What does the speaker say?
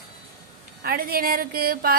அடுத்து என்ன இருக்கு?